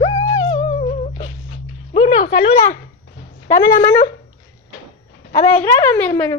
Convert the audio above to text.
Bruno, saluda. Dame la mano. A ver, grábame, hermano.